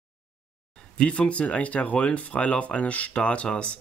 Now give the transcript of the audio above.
Wie funktioniert eigentlich der Rollenfreilauf eines Starters?